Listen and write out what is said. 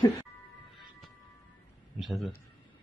مش عايز.